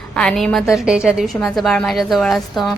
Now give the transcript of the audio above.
आणि मदर्स डेच्या दिवशी माझं बाळ माझ्याजवळ असतं.